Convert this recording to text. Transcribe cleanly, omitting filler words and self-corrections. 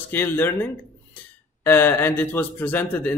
Scale learning, and it was presented in